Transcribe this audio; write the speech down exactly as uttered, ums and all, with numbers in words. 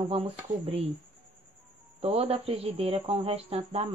Vamos cobrir toda a frigideira com o restante da massa.